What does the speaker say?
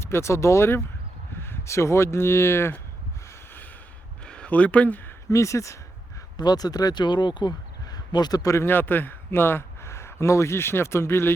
500 доларів. Сьогодні липень місяць 23-го року. Можете порівняти на аналогічні автомобілі.